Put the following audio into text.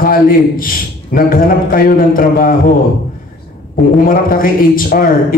College, naghanap kayo ng trabaho, kung umarap ka kay HR,